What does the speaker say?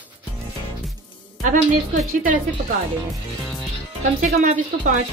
अब हमने इसको अच्छी तरह से पका लेना है। कम से कम आप इसको 5